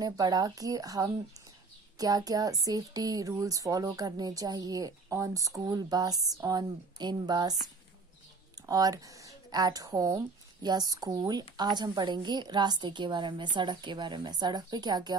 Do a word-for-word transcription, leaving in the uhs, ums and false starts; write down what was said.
ने पढ़ा कि हम क्या क्या safety rules follow करने चाहिए on school bus, on in bus और एट होम या स्कूल। आज हम पढ़ेंगे रास्ते के बारे में, सड़क के बारे में, सड़क पे क्या क्या।